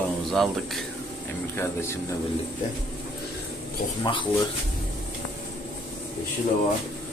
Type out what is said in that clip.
Arabamızı aldık. Emir kardeşimle birlikte. Tokmaklı. Yeşilova.